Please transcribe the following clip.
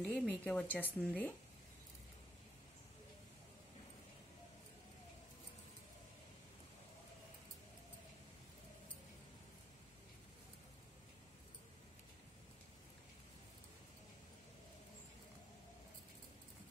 మీకే వచ్చేస్తుంది.